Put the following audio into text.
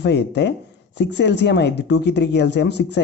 అయితే 6 ఎల్సిఎం అయింది. 2కి 3కి ఎల్సిఎం 6.